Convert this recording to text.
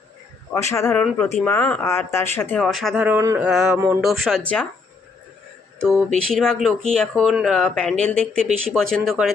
অসাধারণ প্রতিমা আর তার সাথে অসাধারণ মণ্ডপ সজ্জা। তো বেশিরভাগ লোকই এখন প্যান্ডেল দেখতে বেশি পছন্দ করে।